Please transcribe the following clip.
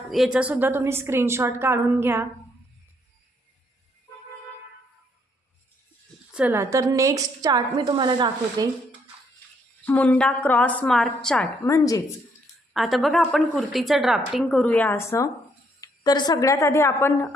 याचासुद्धा तुम्ही स्क्रीनशॉट काढून घ्या. चला तर नेक्स्ट चार्ट मी तुम्हाला दाखवते, मुंडा cross mark chart. म्हणजेच आता बघा, आपण कुर्तीचं ड्राफ्टिंग करूया असं. तर सगळ्यात आधी आपण